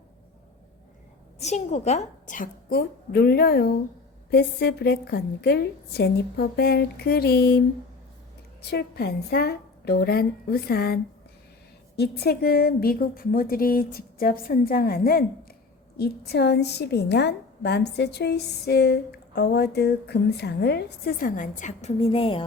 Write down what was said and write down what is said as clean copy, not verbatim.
친구가 자꾸 놀려요. 베스 브레컨 글, 제니퍼 벨 그림. 출판사 노란 우산. 이 책은 미국 부모들이 직접 선정하는 2012년 Mom's Choice Award 금상을 수상한 작품이네요.